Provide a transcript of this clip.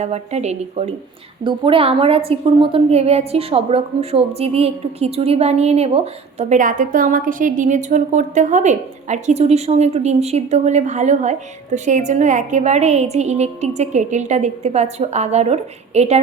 খাবারটা রেডি করি। দুপুরে আমার আর চিকুর মতন ভেবে আছি সব রকম সবজি দিয়ে একটু খিচুড়ি বানিয়ে নেব। তবে রাতে তো আমাকে সেই ডিমের ঝোল করতে হবে, আর খিচুড়ির সঙ্গে একটু ডিম সিদ্ধ হলে ভালো হয়। তো সেই জন্য একেবারে এই যে ইলেকট্রিক যে কেটেলটা দেখতে পাচ্ছ আগারোর, এটার।